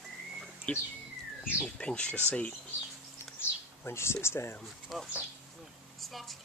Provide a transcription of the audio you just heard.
You've pinched her seat when she sits down. Well, Smarty.